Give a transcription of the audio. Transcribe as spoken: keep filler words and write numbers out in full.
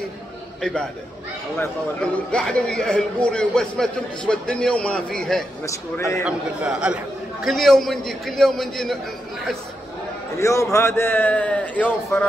عباده. الله يطول عمرك. قاعدة ويا أهل بوري وبسمتهم تسوى الدنيا وما فيها. مشكورين. الحمد لله. الحمد. كل يوم نجي كل يوم نجي نحس. اليوم هذا يوم فرح.